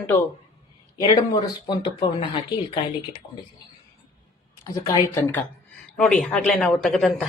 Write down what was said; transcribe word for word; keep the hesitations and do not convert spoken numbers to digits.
ಒಂದು ಎರಡು ಮೂರು ಸ್ಪೂನ್ ತುಪ್ಪವನ್ನು ಹಾಕಿ ಇಲ್ಲಿ ಕಾಯಲಿಕ್ಕೆ ಇಟ್ಕೊಂಡಿದ್ದೀನಿ. ಅದು ಕಾಯೋ ತನಕ ನೋಡಿ, ಆಗಲೇ ನಾವು ತೆಗೆದಂತಹ.